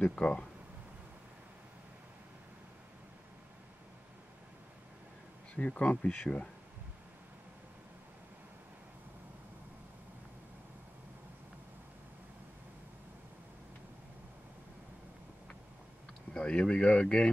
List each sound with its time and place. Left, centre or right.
0.0 s speech: centre
5.7 s speech: left
16.3 s speech: left